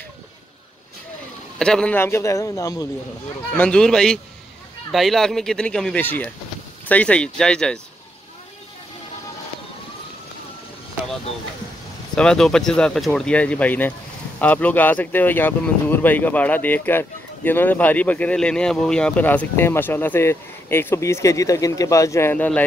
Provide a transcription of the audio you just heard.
अच्छा, अपना नाम क्या बताया था? मैं नाम भूल गया थोड़ा। मंजूर भाई, 2.5 लाख में कितनी कमी बेशी है? सही सही, जायज़ जायज़। 2.25, 2.25, 25,000 रुपये छोड़ दिया है जी भाई ने। आप लोग आ सकते हो यहाँ पे मंजूर भाई का बाड़ा देखकर। जिन्होंने भारी बकरे लेने हैं वो यहाँ पर आ सकते हैं। माशाल्लाह से 120 kg तक इनके पास जो है ना।